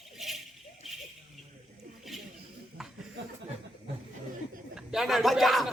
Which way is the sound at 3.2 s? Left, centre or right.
Right.